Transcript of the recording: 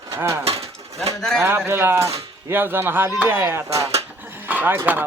हा, काय आपल्याला योजना हाली आहे आता, काय करावं?